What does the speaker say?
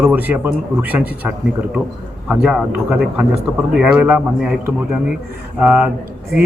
दरवर्षी आपण वृक्षांची छाटणी करतो, फांद्या, धोकादायक फांद्या असतो, परंतु यावेळेला माननीय आयुक्त महोदयांनी ती.